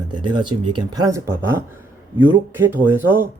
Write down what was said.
돼. 내가 지금 얘기한 파란색 봐봐. 요렇게 더해서.